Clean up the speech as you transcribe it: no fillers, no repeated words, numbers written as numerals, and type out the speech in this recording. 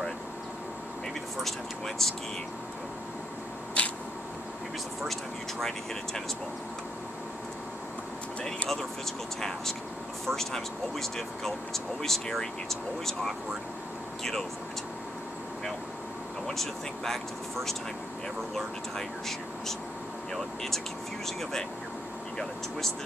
Right. Maybe the first time you went skiing. Maybe it's the first time you tried to hit a tennis ball. With any other physical task, the first time is always difficult, it's always scary, it's always awkward. Get over it. Now, I want you to think back to the first time you ever learned to tie your shoes. You know, it's a confusing event. You got to twist this.